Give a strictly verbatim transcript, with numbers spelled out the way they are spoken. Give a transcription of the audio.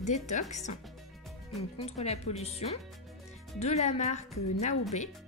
Détox, donc contre la pollution, de la marque Naobay.